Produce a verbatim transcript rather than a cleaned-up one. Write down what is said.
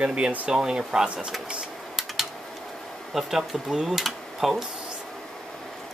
Going to be installing your processors. Lift up the blue posts.